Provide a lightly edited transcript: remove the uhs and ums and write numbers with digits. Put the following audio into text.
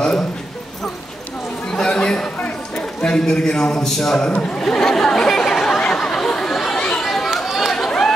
You done yet? Daddy better get on with the show.